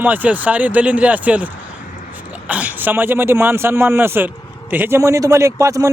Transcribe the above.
असेल, सारी दलिंद्री असेल, समाजामध्ये मान सन्मान नसेल, तर ह्याच्यामध्ये तुम्हाला एक 5 महिने.